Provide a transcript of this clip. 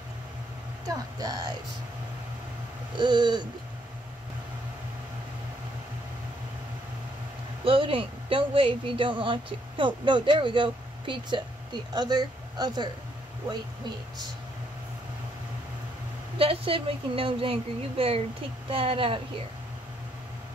Come on, guys. Ugh. Loading. Don't wait if you don't want to. No, no, there we go. Pizza. The other white meats. That said, making gnomes angry, you better take that out of here.